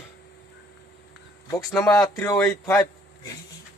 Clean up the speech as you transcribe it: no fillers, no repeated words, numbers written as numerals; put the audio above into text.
Box number 3085.